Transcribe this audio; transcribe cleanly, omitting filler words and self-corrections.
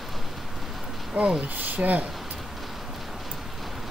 Holy shit.